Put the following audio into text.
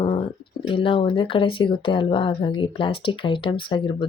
ಎಲ್ಲ ಒಂದೇ ಕಡೆ ಸಿಗುತ್ತೆ ಅಲ್ವಾ, ಹಾಗಾಗಿ ಪ್ಲಾಸ್ಟಿಕ್ ಐಟಮ್ಸ್ ಆಗಿರ್ಬೋದು.